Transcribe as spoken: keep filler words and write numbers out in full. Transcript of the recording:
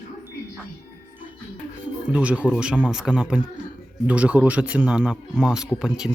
Дуже хороша маска на пан... Дуже хороша ціна на маску Pantene.